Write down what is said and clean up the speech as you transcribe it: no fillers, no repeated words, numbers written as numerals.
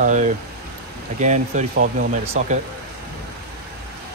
So again, 35mm socket.